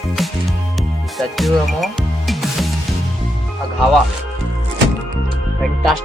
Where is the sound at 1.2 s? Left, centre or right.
Centre.